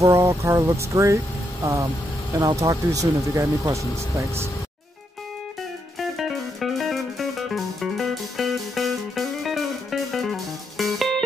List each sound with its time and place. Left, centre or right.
0.0 s speech: right
5.9 s music: centre